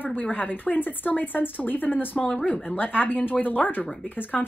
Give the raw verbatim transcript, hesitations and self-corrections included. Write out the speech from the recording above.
We were having twins, it still made sense to leave them in the smaller room and let Abby enjoy the larger room because